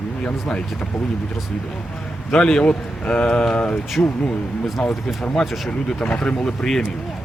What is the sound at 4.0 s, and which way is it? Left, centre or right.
Speech, left.